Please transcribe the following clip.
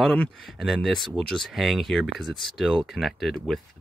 Bottom, and then this will just hang here because it's still connected with